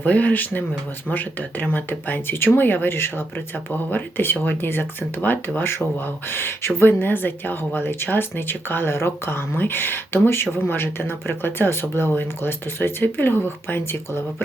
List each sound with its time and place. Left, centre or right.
0.0 s speech: left